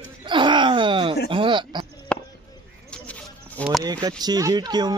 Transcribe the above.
और एक अच्छी हिट की।